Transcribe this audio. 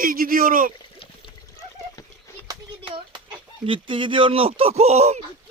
Gidiyorum. Gitti gidiyor. Gitti gidiyor.com.